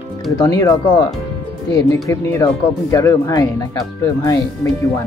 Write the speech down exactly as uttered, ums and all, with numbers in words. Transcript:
คือตอนนี้เราก็ที่เห็นในคลิปนี้เราก็เพิ่งจะเริ่มให้นะครับ เริ่มให้ไม่กี่วัน